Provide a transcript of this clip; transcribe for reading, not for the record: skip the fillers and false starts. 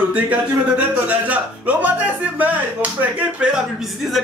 Quand tu veux donner ton argent, le matin, c'est mais mon frère, qui paye la publicité, c'est.